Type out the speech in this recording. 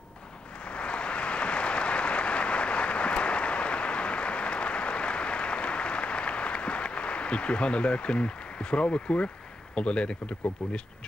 Het Johanna Luiken Vrouwenkoor, onder leiding van de componist.